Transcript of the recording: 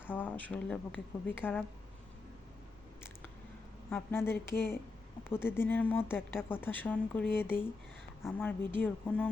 খাওয়া শরীরের পক্ষে খুবই খারাপ। আপনাদেরকে প্রতিদিনের মতো একটা কথা স্মরণ করিয়ে দেই, আমার ভিডিওর কোনো।